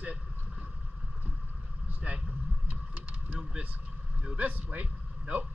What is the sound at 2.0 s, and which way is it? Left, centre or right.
Vehicle, right.